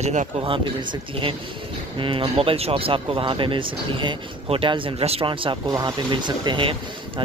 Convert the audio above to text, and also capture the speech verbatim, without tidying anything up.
आपको वहाँ पे मिल सकती हैं, मोबाइल शॉप्स आपको वहाँ पे मिल सकती हैं, hotels and restaurants आपको वहाँ पे मिल सकते हैं।